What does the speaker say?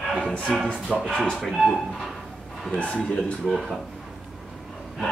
You can see this dog actually is quite good. You can see here this lower part. Not